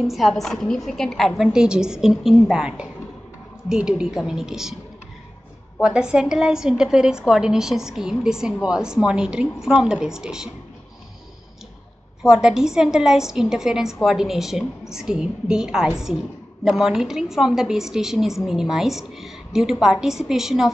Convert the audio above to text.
Have a significant advantages in inband D2D communication. For the centralized interference coordination scheme, this involves monitoring from the base station. For the decentralized interference coordination scheme, DIC, the monitoring from the base station is minimized due to participation of